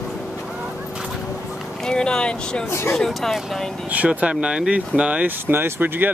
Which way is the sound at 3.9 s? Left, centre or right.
Centre.